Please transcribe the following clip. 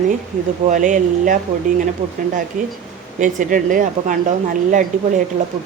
ഇതുപോലെ എല്ലാ പൊടി ഇങ്ങനെ പുട്ടുണ്ടാക്കി വെച്ചിട്ടുണ്ട്. അപ്പോൾ കണ്ടോ, നല്ല അടിപൊളിയായിട്ടുള്ള.